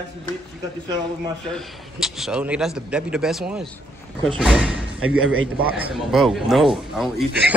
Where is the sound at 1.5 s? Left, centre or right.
Centre.